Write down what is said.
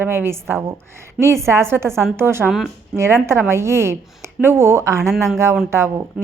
వీస్తావు. నీ శాశ్వత సంతోషం నిరంతరమయ్యి నువ్వు ఆనందంగా ఉంటావు.